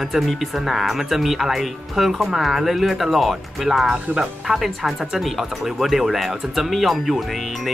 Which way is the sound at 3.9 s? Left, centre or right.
Right.